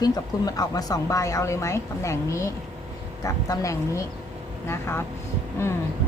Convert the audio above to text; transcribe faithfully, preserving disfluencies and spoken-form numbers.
ขึ้นกับคุณมันออกมาสองใบเอาเลยไหมตำแหน่งนี้ กับตำแหน่งนี้ นะคะ อืม